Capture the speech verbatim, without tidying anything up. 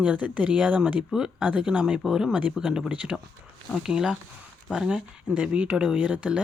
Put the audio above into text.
தெரியாத மதிப்பு. அதுக்கு நம்ம இப்போ ஒரு மதிப்பு கண்டுபிடிச்சிட்டோம். ஓகேங்களா? பாருங்கள், இந்த வீட்டோட உயரத்தில்.